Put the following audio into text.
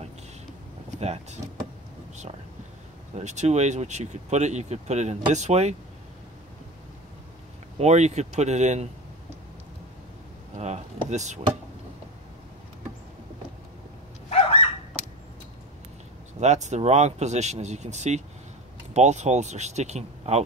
Like that. Sorry. So there's two ways which you could put it. You could put it in this way, or you could put it in this way. So that's the wrong position. As you can see, the bolt holes are sticking out.